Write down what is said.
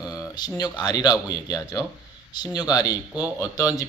16R이라고 얘기하죠. 16R이 있고 어떤